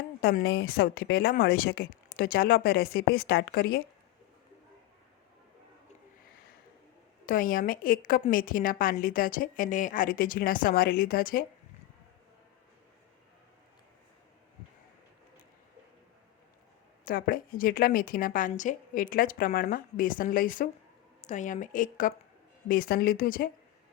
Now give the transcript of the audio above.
તમને સૌથી પહેલાં મળી શકે. તો ચાલો આપણે રેસીપી સ્ટાર્ટ કરીએ. તો અહીંયા મેં 1 કપ મેથીના પાન લીધા છે, એને આ રીતે ઝીણા સમારી લીધા છે. તો આપણે જેટલા મેથીના પાન છે એટલા જ પ્રમાણમાં બેસન લઈશું. તો અહીંયા મેં 1 કપ બેસન લીધું છે.